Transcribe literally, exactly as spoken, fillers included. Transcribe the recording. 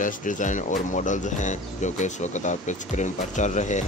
Design और models हैं जो कि इस वक्त आपके स्क्रीन पर चल रहे हैं।